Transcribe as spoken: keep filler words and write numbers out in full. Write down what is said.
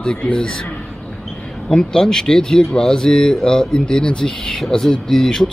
Artikel ist. Und dann steht hier quasi, äh, in denen sich also die Schutz